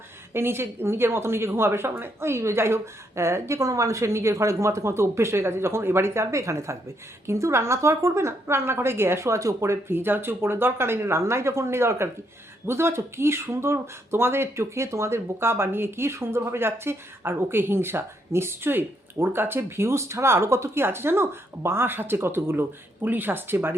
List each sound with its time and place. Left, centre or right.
0.3 s speech: right